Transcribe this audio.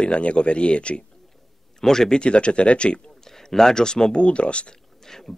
Na njegove riječi. Može biti da ćete reći, nađosmo budrost.